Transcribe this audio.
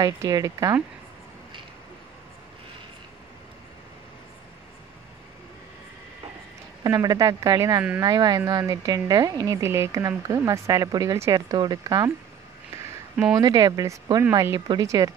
വഴറ്റിയെടുക്കാം. അപ്പം നമ്മുടെ തക്കാളി നന്നായി വഴന്നു വന്നിട്ടുണ്ട്. ഇനി ഇതിലേക്ക് നമുക്ക് മസാലപ്പൊടികൾ ചേർത്ത് കൊടുക്കാം. 3 ടേബിൾ സ്പൂൺ മല്ലിപ്പൊടി ചേർത്ത്.